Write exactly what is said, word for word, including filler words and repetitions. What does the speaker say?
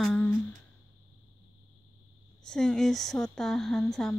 Sing iso tahan.